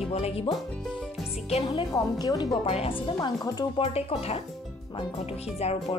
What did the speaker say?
দিব লাগিব। চিকেন হ'লে কমকৈও দিব পাৰে, আচলতে মাংসটোৰ ওপৰতে কথা, মাংসটো সিজাৰ ওপৰত।